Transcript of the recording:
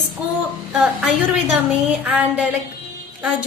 इसको आयुर्वेदा में and like.